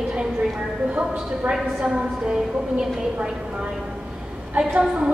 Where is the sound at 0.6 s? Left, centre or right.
Centre.